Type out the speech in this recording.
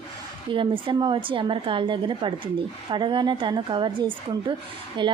ఇక మిస్సమ్మ వచ్చి అమర్ కాళ్ళ దగ్గర పడుతుంది. పడగానే తను కవర్ చేసుకుంటూ ఎలా.